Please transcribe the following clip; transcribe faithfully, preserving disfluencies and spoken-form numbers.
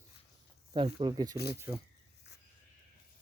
তারপর কিছু লিচু।